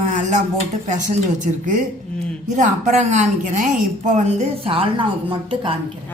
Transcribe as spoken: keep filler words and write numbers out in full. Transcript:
எல்லாம் போட்டு பிசைஞ்சு வச்சிருக்கு. இது அப்புறம் காமிக்கிறேன். இப்போ வந்து சால்னாவுக்கு மட்டும் காமிக்கிறேன்.